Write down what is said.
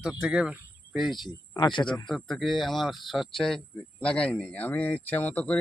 দপ্তর থেকে পেয়েছি। আচ্ছা। দপ্তর থেকে আমার স্বচ্ছায় লাগাইনি, আমি ইচ্ছা মতো করে।